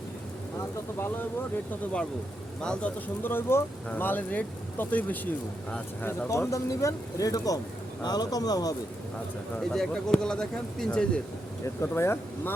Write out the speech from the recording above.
মাল যত ভালো হইব রেট তত বাড়বো, মাল যত সুন্দর হইব মালের রেট ততই বেশি হইব। আচ্ছা, হ্যাঁ, কম দাম নিবেন রেটও কম, মালও কম দাম হবে। আচ্ছা, এই যে একটা গোলগলা দেখেন 3 সাইজের। রেট কত ভাইয়া?